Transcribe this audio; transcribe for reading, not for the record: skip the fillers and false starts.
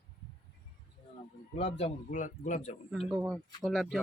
গোলাপ জামুন, গোলাপ জামুন। গোলাপ।